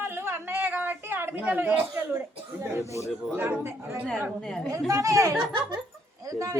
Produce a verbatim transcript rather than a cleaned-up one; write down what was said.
వాళ్ళు అన్నయ్య కాబట్టి ఆడబిడ్డలు చేసేటోళ్ళు. రేపు రేపు వెళ్తానే వెళ్తానే.